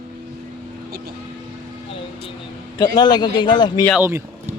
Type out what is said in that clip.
ก็นั่นเลยกางเกงนั่นเลยมียาอมอยู่